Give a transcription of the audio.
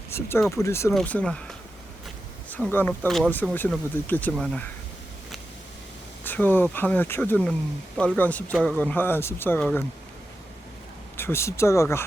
십자가 불이 있으나 없으나 상관없다고 말씀하시는 분도 있겠지만, 저 밤에 켜주는 빨간 십자가건 하얀 십자가건 저 십자가가.